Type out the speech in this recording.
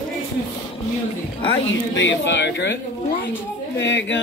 I used to be a fire truck. What?